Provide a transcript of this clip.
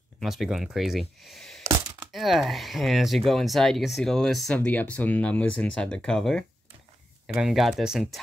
Must be going crazy. And as you go inside, you can see the list of the episode numbers inside the cover. If I haven't got this entire